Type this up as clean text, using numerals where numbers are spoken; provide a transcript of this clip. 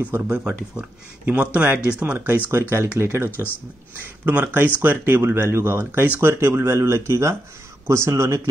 4 by 44. ఈ మొత్తం add చేస్తే మనకు కై స్క్వేర్ క్యాలిక్యులేటెడ్ వచ్చేస్తుంది. ఇప్పుడు మన కై square table value కావాలి. కై square table value లక్కీగా క్వశ్చన్లోనే.